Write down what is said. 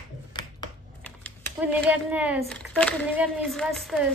Вы, наверное, кто-то, наверное, из вас.